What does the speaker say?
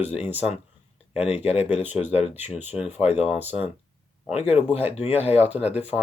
İnsan yəni gərək belə sözləri düşünsün, faydalansın. Ona görə bu dünya həyatı nədir?